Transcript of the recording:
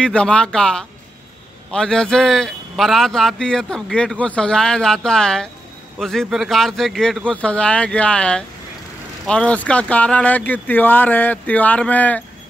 धमाका। और जैसे बारात आती है तब गेट को सजाया जाता है, उसी प्रकार से गेट को सजाया गया है। और उसका कारण है कि त्यौहार है, त्यौहार में।